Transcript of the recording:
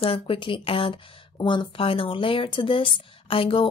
Then quickly add one final layer to this. I go